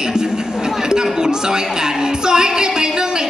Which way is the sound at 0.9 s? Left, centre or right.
Right.